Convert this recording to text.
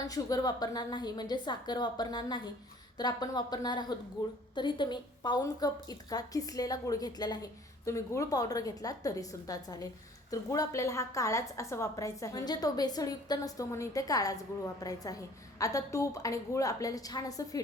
Sugar वापरणार नाही, म्हणजे साखर वापरणार नाही, तर आपण वापरणार आहोत गूळ. तर इथं मी 0.75 कप इतका खिसलेला गूळ घेतलेला आहे. तुम्ही गूळ पावडर घेतला तरीसुद्धा चालेल. तर गूळ आपल्याला हा काळाच असा वापरायचा आहे, म्हणजे तो भेसळयुक्त नसतो म्हणून इथे काळाच गूळ वापरायचा आहे. आता तूप आणि गूळ आपल्याला छान असं